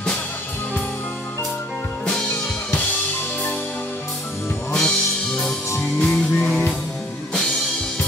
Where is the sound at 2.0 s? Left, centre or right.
Centre.